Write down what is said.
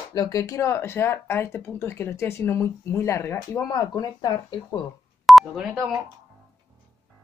Lo que quiero llegar a este punto es que lo estoy haciendo muy, muy larga y vamos a conectar el juego. Lo conectamos.